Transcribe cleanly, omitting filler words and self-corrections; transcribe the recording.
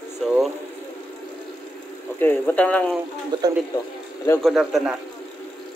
So, okay, butang lang, butang dito. Hello ko darto na.